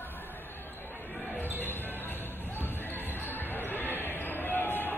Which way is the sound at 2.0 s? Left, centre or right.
Left.